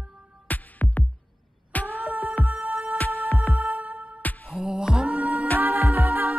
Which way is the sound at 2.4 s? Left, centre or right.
Right.